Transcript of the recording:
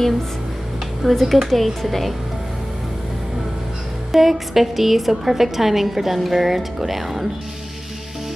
It was a good day today. 6:50, so perfect timing for Denver to go down.